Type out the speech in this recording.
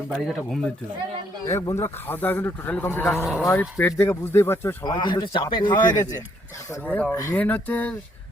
বাড়ি একটা ঘুম দিচ্ছে। যাই হোক বন্ধুরা, খাওয়া দাওয়া কিন্তু টোটালি কমপ্লিট। আর সবাই পেট দেখে বুঝতেই পারছো, সবাই কিন্তু চাপে খাওয়া গেছে। মেন হচ্ছে।